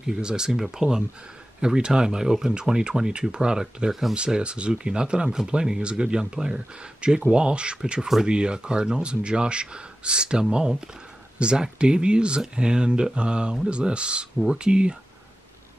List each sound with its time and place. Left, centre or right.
0.0 s speech: centre